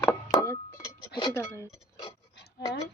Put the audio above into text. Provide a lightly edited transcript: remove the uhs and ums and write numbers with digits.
যাচ্ছে, দেখা যাচ্ছে। হ্যাঁ।